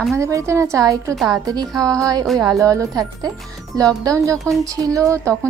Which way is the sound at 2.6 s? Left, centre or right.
Right.